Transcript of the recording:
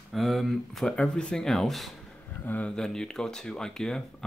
For everything else, then you'd go to IKEA.